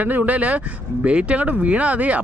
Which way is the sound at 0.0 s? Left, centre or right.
Right.